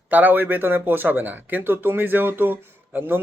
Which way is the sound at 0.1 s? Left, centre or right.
Right.